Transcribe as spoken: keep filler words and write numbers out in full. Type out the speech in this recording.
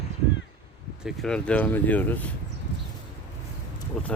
Tekrar devam ediyoruz. O